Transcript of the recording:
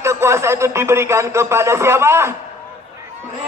Kekuasaan itu diberikan kepada siapa?